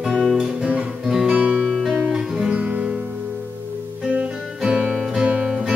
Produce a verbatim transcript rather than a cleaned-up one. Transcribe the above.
(no speech)